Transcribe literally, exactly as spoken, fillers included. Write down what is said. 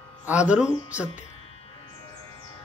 ಆದರೂ ಸತ್ಯ.